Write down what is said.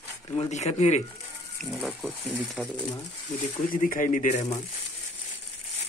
तुम्हें दिखत नहीं रे? मोला कुछ नहीं दिखा दे। माँ, मुझे कुछ दिखाई नहीं दे रहा है माँ।